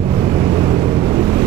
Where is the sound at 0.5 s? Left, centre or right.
Centre.